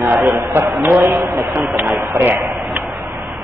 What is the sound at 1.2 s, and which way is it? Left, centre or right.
Speech, right.